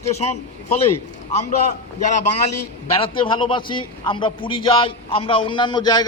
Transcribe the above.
Station. ফলে আমরা যারা বাঙালি বেড়াতে ভালোবাসি, আমরা পুরী যাই, আমরা অন্যান্য জায়গা।